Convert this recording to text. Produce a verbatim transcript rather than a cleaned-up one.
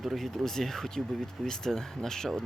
Дорогі друзі, хотів би відповісти на ще одне.